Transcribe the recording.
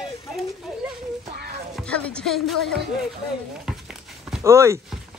Sabi dyan, Uy!